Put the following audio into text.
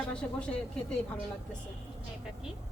পাশে বসে খেতেই ভালো লাগতেছে। হ্যাঁ কাকি।